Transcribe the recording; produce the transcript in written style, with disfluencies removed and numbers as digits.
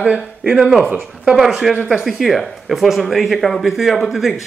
Είναι νόθος. Θα παρουσίαζε τα στοιχεία, εφόσον δεν είχε ικανοποιηθεί από τη διοίκηση.